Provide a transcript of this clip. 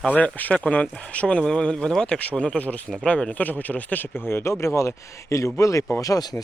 Але що воно винувате, якщо воно теж росте, правильно? Теж хоче рости, щоб його і одобрювали, і любили, і поважали.